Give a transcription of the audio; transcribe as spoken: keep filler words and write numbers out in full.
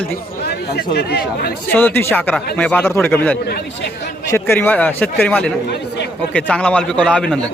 सदतीसशे अकरा. म्हणजे बाजार थोडे कमी झाले. शेतकरी मा- शेतकरी माल आहे ना? ओके, चांगला माल पिकवला, अभिनंदन.